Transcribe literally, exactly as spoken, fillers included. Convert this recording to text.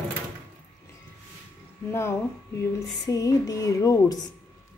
Now you will see the roots.